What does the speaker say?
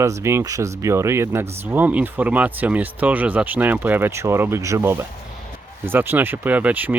Coraz większe zbiory, jednak złą informacją jest to, że zaczynają pojawiać się choroby grzybowe. Zaczyna się pojawiać